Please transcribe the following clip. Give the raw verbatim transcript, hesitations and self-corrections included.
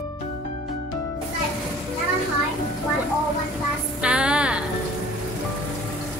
Like น้ำมันหอย one o one plus. อ่า.